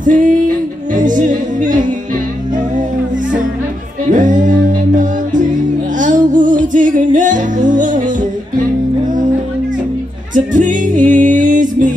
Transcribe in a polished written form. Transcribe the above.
Things in me. I will take another to please me.